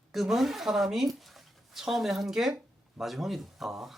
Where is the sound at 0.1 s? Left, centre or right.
Centre.